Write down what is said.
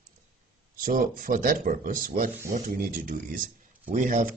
So for that purpose, what we need to do is we have